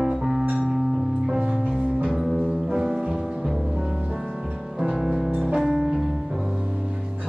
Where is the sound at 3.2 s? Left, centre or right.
Centre.